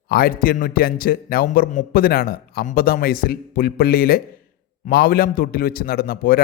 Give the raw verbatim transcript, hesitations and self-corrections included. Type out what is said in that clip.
ആയിരത്തി എണ്ണൂറ്റി അഞ്ച് നവംബർ മുപ്പതിനാണ് അമ്പതാം വയസ്സിൽ പുൽപ്പള്ളിയിലെ മാവിലാം തോട്ടിൽ വെച്ച് നടന്ന പോരാ.